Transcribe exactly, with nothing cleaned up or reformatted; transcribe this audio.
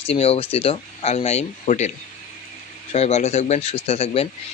পশ্চিমে অবস্থিত আল নাইম হোটেল। সবাই ভালো থাকবেন, সুস্থ থাকবেন।